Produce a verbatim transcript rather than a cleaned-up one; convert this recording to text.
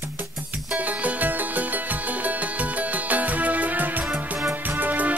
(no speech)